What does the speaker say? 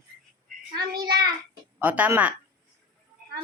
Mamila. O, tama.